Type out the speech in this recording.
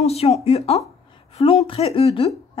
Tension U1 في l'entrée E2.